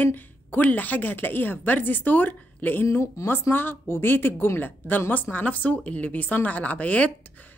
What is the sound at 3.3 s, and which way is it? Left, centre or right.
A woman's voice, left.